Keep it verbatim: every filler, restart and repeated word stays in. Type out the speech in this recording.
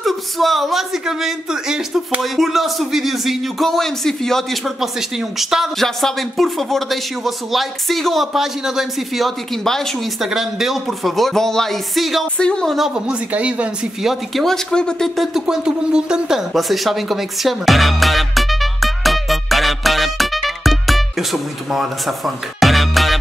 Pessoal, basicamente este foi o nosso videozinho com o M C Fioti. Espero que vocês tenham gostado. Já sabem, por favor, deixem o vosso like, sigam a página do M C Fioti aqui em baixo, o Instagram dele, por favor. Vão lá e sigam. Saiu uma nova música aí do M C Fioti que eu acho que vai bater tanto quanto o Bumbum Tantan. Vocês sabem como é que se chama? Eu sou muito mau a dançar funk.